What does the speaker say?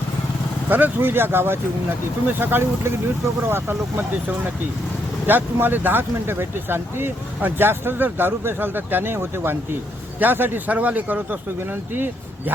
तरच होईल या गावाची उन्नती. तुम्ही सकाळी उठले की न्यूजपेपर वाचा लोकमत देशोन्नती, त्यात तुम्हाला 10च मिनटं भेटते शांती. आणि जास्त जर दारू पेसाल तर त्याने होते वांती. त्यासाठी सर्वांना करत असतो विनंती. घ्या.